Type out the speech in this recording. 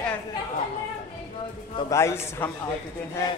तो गाइस हम आ चुके हैं।